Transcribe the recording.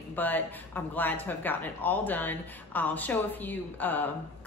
But I'm glad to have gotten it all done. I'll show a few